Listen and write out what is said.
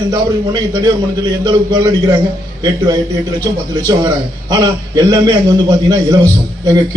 இந்த ஆபரேஷன் பண்ண தனியார் மருத்துவமனையில் எந்த அளவுக்கு கொள்ளடிக்கிறாங்க, 8 லட்சம் 10 லட்சம் வாங்குறாங்க. ஆனா எல்லாமே அங்க வந்து பாத்தீங்கன்னா இலவசம். எங்க.